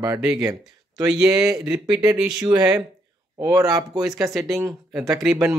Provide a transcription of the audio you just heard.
ठीक है, तो ये रिपीटेड इश्यू है और आपको इसका सेटिंग तकरीबन।